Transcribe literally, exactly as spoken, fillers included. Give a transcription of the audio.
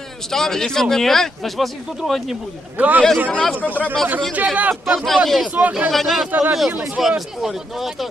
Если Ставили К П П. нет, значит, вас никто трогать не будет. Если у нас контрабандисты, Вчера тут они, тут они Остановил С вами спорить, но это.